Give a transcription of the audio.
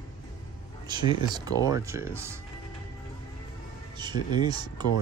She is gorgeous. She is gorgeous.